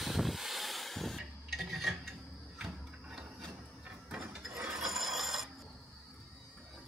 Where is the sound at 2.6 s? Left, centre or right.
Centre.